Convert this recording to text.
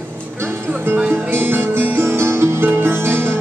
(no speech)